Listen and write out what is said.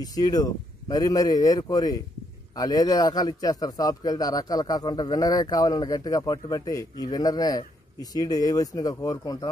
ఈ సీడు మరీ మరీ వేరుకోరి వాళ్ళు ఏదో రకాలు ఇచ్చేస్తారు షాప్కి వెళ్తే, ఆ రకాలు కాకుండా విన్నరే కావాలని గట్టిగా పట్టుబట్టి ఈ విన్నర్నే ఈ సీడు వేయవలసిందిగా కోరుకుంటాం.